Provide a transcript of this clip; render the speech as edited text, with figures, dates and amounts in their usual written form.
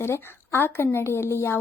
ಆ ಕನ್ನಡಿಯಲ್ಲಿ ಯಾವ.